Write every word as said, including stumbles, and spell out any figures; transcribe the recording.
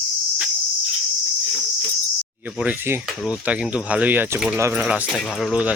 পড়েছি, রোদটা কিন্তু ভালোই আছে, বললাম না রাস্তায় ভালো রোদ আছে।